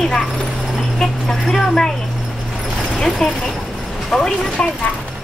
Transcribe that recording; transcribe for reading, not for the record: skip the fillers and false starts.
は西鉄ソフロー前駅終点です。お降りの際は。